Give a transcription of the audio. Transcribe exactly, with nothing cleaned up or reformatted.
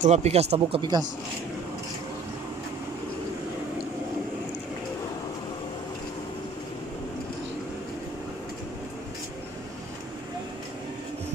Tuga pikas, tabok ka pikas.